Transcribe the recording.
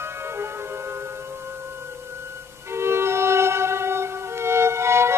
(no speech)